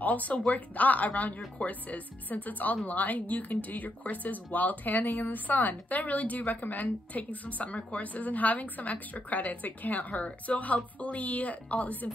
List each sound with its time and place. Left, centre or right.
0.0 s speech: left